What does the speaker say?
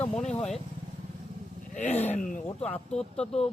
মনে হয় ওর তো আত্মহত্যা তো।